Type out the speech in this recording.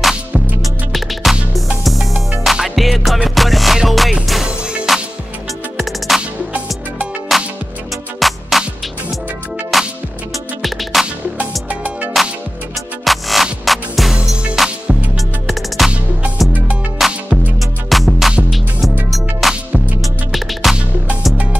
I did come in for the 808.